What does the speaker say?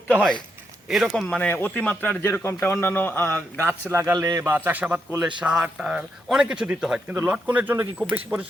হয় এরকম, মানে অতিমাত্রার যেরকমটা অন্যান্য গাছ লাগালে বা চাষাবাদ করলে সার টার অনেক কিছু দিতে হয়, কিন্তু লটকনের জন্য কি খুব বেশি পরিশ্রম?